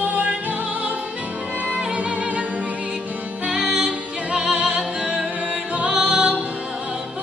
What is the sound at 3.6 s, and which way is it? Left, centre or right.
Music, centre.